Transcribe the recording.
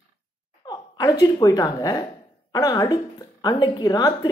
அழைச்சிட்டு போயிட்டாங்க. ஆனால் அன்னைக்கு ராத்திரி.